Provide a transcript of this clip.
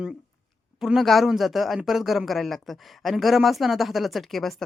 पूर्ण गार होऊन जातं आणि परत गरम करायला लागतं आणि गरम असलं ना तर हाताला चटके बसतात.